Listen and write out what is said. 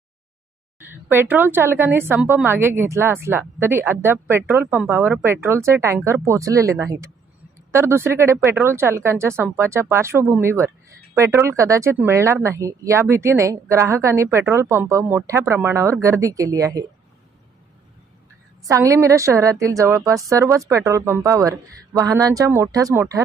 Petrol चालकांनी संप मागे घेतला असला तरी अद्याप पेट्रोल पंपावर पेट्रोलचे टँकर पोहोचलेले नाहीत. तर दुसरीकडे पेट्रोल चालकांच्या संपाच्या पार्श्वभूमीवर पेट्रोल कदाचित मिळणार नाही या भीतीने ग्राहकांनी पेट्रोल पंप मोठ्या प्रमाणावर गर्दी केली आहे. सांगली मिरज शहरातील जवळपास सर्वच पेट्रोल पंपावर वाहनांच्या मोठ्याच मोठ्या.